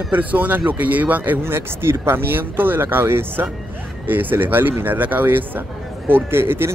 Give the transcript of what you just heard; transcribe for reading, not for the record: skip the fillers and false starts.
Personas lo que llevan es un extirpamiento de la cabeza, se les va a eliminar la cabeza porque tienen